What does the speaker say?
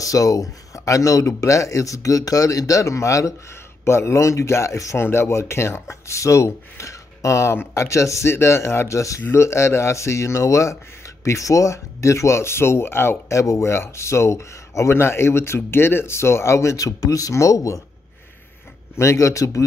So I know the black is a good color. It doesn't matter, but long you got a phone, that will count. So I just sit there and I just look at it. I say, you know what? Before, this was sold out everywhere. So I was not able to get it. So I went to Boost Mobile. When I go to Boost